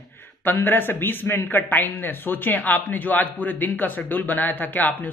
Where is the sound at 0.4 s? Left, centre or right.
Left.